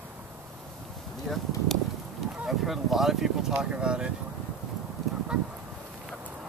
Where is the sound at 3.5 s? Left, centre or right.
Centre.